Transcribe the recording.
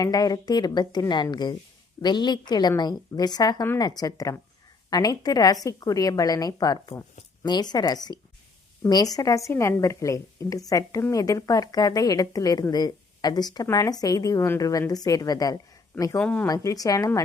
2024 வெள்ளிக்கிழமை, விசாகம் நட்சத்திரம். அனைத்து ராசிக்குரிய பலனை பார்ப்போம். மேசராசி. மேசராசி நண்பர்களே, இன்று சற்றும் எதிர்பார்க்காத இடத்திலிருந்து அதிர்ஷ்டமான செய்தி ஒன்று வந்து சேர்வதால் மிகவும் மகிழ்ச்சியான.